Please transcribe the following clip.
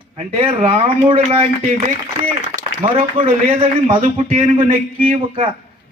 అంటే రాముడు లాంటి వ్యక్తి మరొకడు లేదని మదుపుటేనుగు నెక్కి ఒక